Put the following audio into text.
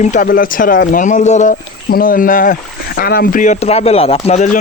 Traveller ছাড়া normal যারা মানে না আরামপ্রিয় ট্রাভেলার, আপনাদের জন্য।